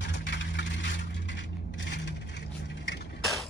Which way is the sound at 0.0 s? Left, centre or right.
Left.